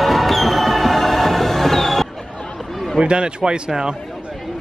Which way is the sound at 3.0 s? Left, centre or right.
Right.